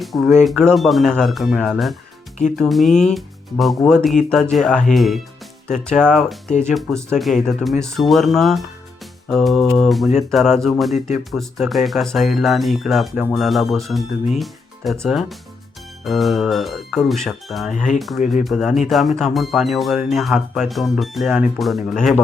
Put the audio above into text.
वेगळं बघण्यासारखं मिळालं की तुम्ही भगवद्गीता जे आहे त्याच्या ते जे पुस्तक आहे, तर तुम्ही सुवर्ण म्हणजे तराजूमध्ये ते पुस्तकं एका साईडला आणि इकडं आपल्या मुलाला बसून तुम्ही त्याचं करू शकता. ह्या एक वेगळी पद्धत. आणि इथं आम्ही थांबून पाणी वगैरे हातपाय तोंड धुतले आणि पुढं निघालो. हे बघ.